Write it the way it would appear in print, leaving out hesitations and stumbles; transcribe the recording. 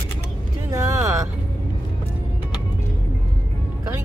ルナ。ガリ。